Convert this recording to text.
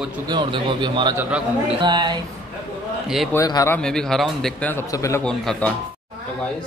हो चुके हैं और देखो अभी हमारा चल रहा है कॉम्पिटिशन। यही पोहे खा रहा, मैं भी खा रहा हूँ। देखते हैं सबसे पहले कौन खाता है। तो गाइस।